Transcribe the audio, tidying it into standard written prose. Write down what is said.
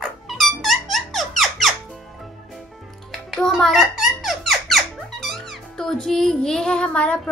तो जी ये है हमारा।